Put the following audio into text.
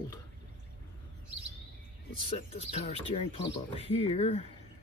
Let's set this power steering pump up here.